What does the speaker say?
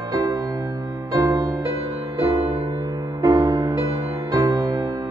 (no speech)